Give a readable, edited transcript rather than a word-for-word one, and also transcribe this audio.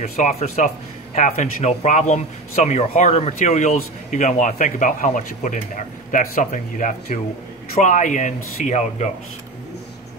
Your softer stuff, half inch, no problem. Some of your harder materials, you're going to want to think about how much you put in there. That's something you'd have to try and see how it goes.